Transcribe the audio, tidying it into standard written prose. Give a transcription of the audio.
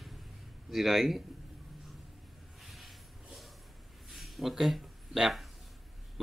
Gì đấy. Ok, đẹp.